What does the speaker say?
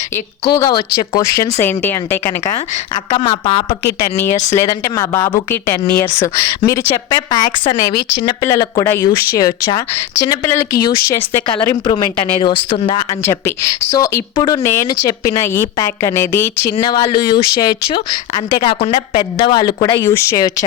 ఎక్కువగా వచ్చే క్వశ్చన్స్ ఏంటి అంటే కనుక, అక్క మా పాపకి 10 ఇయర్స్ లేదంటే మా బాబుకి 10 ఇయర్స్, మీరు చెప్పే ప్యాక్స్ అనేవి చిన్నపిల్లలకు కూడా యూస్ చేయొచ్చా, చిన్నపిల్లలకి యూస్ చేస్తే కలర్ ఇంప్రూవ్మెంట్ అనేది వస్తుందా అని చెప్పి. సో ఇప్పుడు నేను చెప్పిన ఈ ప్యాక్ అనేది చిన్నవాళ్ళు యూస్ చేయొచ్చు, అంతేకాకుండా పెద్దవాళ్ళు కూడా యూస్ చేయొచ్చు.